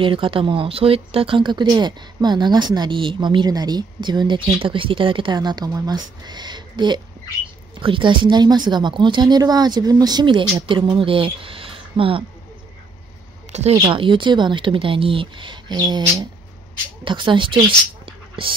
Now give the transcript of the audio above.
れる方も、そういった感覚で、まあ流すなり、まあ見るなり、自分で選択していただけたらなと思います。で、繰り返しになりますが、まあこのチャンネルは自分の趣味でやってるもので、まあ、例えば YouTuber の人みたいに、たくさん視聴